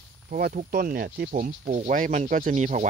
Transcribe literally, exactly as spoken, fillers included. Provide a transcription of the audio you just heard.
เพราะว่าทุกต้นเนี่ยที่ผมปลูกไว้มันก็จะมีผักหวาน